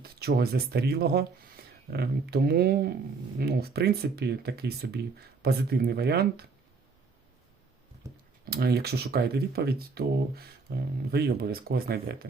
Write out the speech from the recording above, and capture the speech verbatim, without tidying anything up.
чогось застарілого. Е, Тому, ну, в принципі, такий собі позитивний варіант. Е, Якщо шукаєте відповідь, то е, ви її обов'язково знайдете.